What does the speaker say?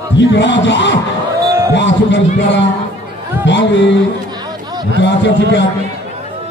Tiga Raja masukkan saudara kembali kita saksikan.